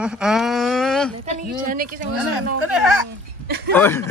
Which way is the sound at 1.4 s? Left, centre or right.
Right.